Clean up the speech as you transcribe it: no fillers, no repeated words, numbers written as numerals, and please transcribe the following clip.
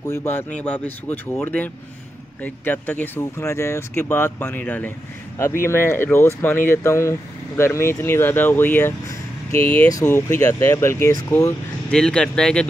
कोई बात नहीं, अब आप इसको छोड़ दें जब तक ये सूख ना जाए, उसके बाद पानी डालें। अभी मैं रोज़ पानी देता हूँ, गर्मी इतनी ज़्यादा हो गई है कि ये सूख ही जाता है, बल्कि इसको दिल करता है कि।